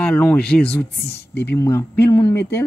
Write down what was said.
Lonje zouti. Depi m wè anpil moun mete l.